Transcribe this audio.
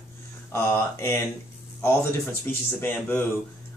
And all the different species of bamboo.